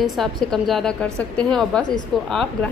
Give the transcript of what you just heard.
हिसाब से कम ज़्यादा कर सकते हैं। और बस इसको आप ग्राइंड।